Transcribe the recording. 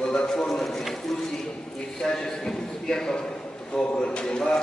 Плодотворных дискуссий и всяческих успехов в добрых делах.